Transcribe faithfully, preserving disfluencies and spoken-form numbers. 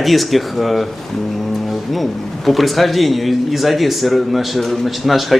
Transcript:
Одесских, ну, по происхождению из Одессы наши, значит, наших.